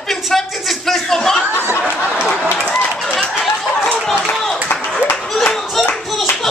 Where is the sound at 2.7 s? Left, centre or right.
Centre.